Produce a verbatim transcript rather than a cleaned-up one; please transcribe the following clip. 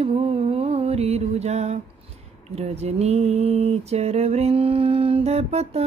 भूरिरुजा। रजनीचरवृन्दपता।